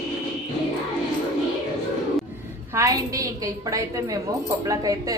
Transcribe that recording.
hi అండి, ఇంకా ఇప్పుడైతే మేము కొప్పలకైతే